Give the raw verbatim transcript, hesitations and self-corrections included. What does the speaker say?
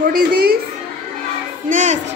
What is this? Nest.